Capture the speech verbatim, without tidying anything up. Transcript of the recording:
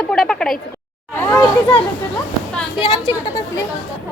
पुढं पकडायचं. माहिती झालं तुला. ती आमची कुठं बसली?